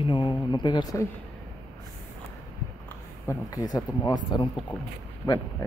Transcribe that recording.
No pegarse ahí. Bueno, que esa toma va a estar un poco, bueno,